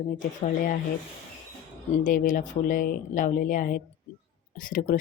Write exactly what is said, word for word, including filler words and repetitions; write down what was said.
इथे फळे आहेत, देवीला फुले लावलेली आहेत. श्रीकृष्ण.